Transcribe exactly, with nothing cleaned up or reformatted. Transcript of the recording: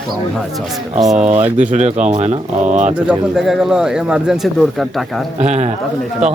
কম হয় চার্জ করে। ও, এক দুশো টাকা কম হয় না? ও আচ্ছা। কিন্তু যখন দেখা গেল এমার্জেন্সি দরকার টাকার, হ্যাঁ হ্যাঁ তখন এখানে।